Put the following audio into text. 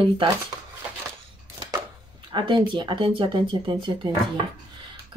Meditați. Atenție, atenție, atenție, atenție, atenție.